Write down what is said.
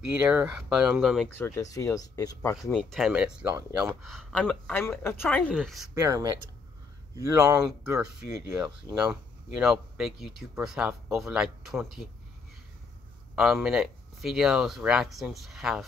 Be there, but I'm gonna make sure this video is approximately 10 minutes long. You know, I'm trying to experiment longer videos. You know, big YouTubers have over like 20 minute videos. Reactions have.